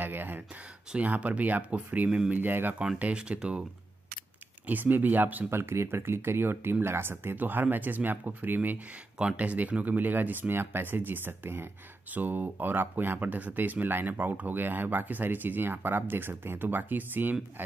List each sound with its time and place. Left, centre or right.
0.0 s a sound: right
0.9 s speech: right
2.3 s speech: right
3.0 s speech: centre
4.6 s speech: right
5.5 s speech: right